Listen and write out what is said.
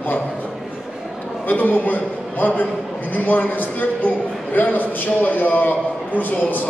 Маппинг. Поэтому мы мапим минимальный стек. Ну, реально сначала я пользовался.